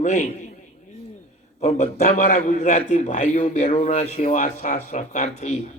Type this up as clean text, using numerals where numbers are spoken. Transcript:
નહીં, પણ બધા મારા ગુજરાતી ભાઈઓ બહેનોના સેવા સાથ સહકારથી.